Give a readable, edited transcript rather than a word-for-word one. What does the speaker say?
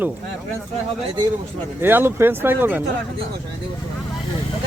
হ্যাঁ, French fry হবে। এই আলু ফ্রেঞ্চ ফ্রাই করবেন না?